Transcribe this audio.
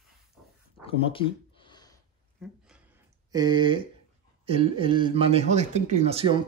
Como aquí. El manejo de esta inclinación.